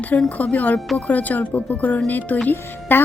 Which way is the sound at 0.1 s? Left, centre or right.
Left.